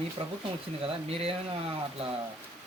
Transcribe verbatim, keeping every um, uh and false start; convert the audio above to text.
మీ ప్రభుత్వం వచ్చింది కదా, మీరేమైనా అట్లా?